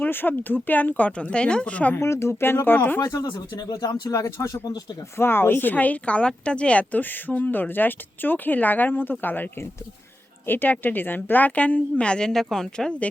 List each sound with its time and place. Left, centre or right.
0.0 s a woman's voice: left
2.0 s speech: left
3.0 s speech: left
5.1 s a woman's voice: left; by 12.9 s centre